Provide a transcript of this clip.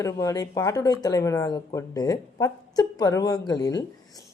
பெருமானை பாட்டுடை தலைவனாக கொண்டு 10 பருவங்களில்.